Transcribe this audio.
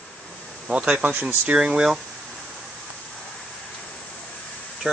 Multifunction steering wheel.